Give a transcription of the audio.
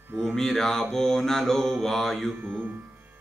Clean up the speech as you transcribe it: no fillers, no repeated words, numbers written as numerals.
Bhumirabo nalo vayuhu.